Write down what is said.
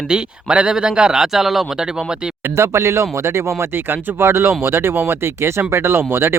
మరి అదేవిధంగా రాచాలలో మొదటి బహుమతి, పెద్దపల్లిలో మొదటి బహుమతి, కంచుపాడులో మొదటి బహుమతి, కేశంపేటలో మొదటి